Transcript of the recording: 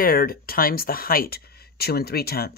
Times the height, 2 3/10.